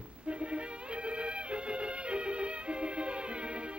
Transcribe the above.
(no speech)